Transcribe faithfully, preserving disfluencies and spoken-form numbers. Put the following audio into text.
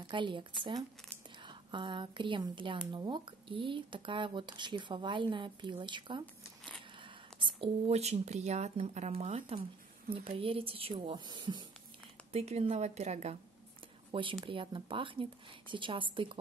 Коллекция. Крем для ног и такая вот шлифовальная пилочка с очень приятным ароматом. Не поверите чего. Тыквенного пирога. Очень приятно пахнет. Сейчас тыква.